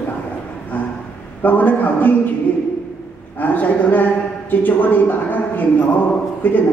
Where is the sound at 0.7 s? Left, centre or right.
Left.